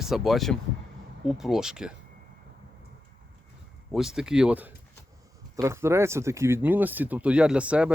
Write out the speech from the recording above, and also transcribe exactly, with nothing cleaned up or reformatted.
Бачимо у прошки. Ось такий от тракторець, такі відмінності. Тобто я для себе.